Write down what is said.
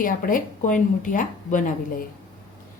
આપણે કોઈન મુઠિયા બનાવી લઈએ.